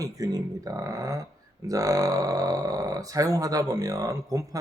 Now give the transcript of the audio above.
균입니다. 자, 사용하다 보면 곰팡이.